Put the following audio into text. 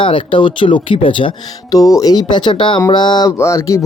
আর একটা হচ্ছে লক্ষ্মী প্যাঁচা। তো এই প্যাঁচাটা আমরা আর কি।